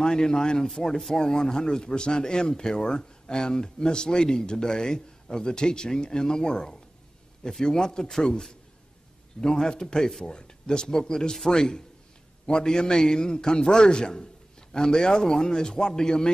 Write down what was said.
99 and 44 100% impure and misleading today of the teaching in the world. If you want the truth, you don't have to pay for it. This booklet is free. What do you mean, conversion? And the other one is, what do you mean?